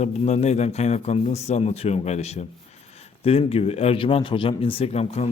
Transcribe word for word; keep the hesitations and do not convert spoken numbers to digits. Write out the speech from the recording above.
Bunların neyden kaynaklandığını size anlatıyorum kardeşlerim. Dediğim gibi Ercüment Hocam Instagram kanalında.